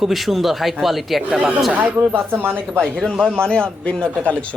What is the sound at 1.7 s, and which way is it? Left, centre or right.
Speech, right.